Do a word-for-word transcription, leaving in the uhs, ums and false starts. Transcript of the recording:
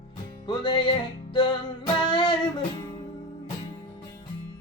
보내야 했던 마음을.